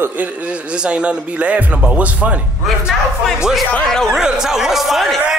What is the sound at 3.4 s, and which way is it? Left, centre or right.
Speech, centre.